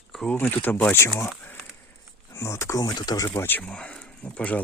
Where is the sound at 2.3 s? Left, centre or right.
Left.